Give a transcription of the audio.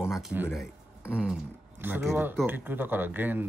巻きぐらい、うん、それは巻けると。結局だから弦。